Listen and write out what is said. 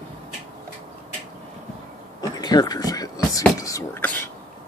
The characters are hit. Let's see if this works.